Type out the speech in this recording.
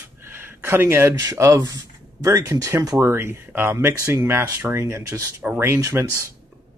Cutting edge of very contemporary mixing, mastering, and just arrangements.